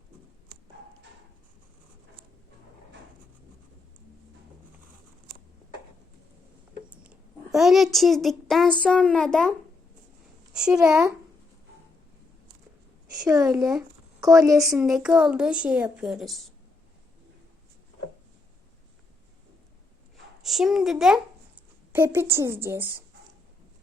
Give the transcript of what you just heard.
Böyle çizdikten sonra da şuraya şöyle kolyesindeki olduğu şey yapıyoruz. Şimdi de Pepi çizeceğiz.